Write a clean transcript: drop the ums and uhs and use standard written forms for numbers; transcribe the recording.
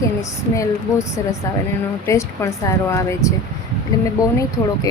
એની smell બહુ જ સરસ આવે અને એનો ટેસ્ટ પણ સારો આવે છે. એટલે મેં બહુ નહીં, થોડોક.